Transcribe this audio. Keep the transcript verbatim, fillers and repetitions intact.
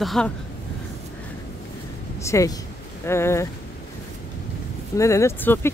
Daha şey e, ne denir? Tropik.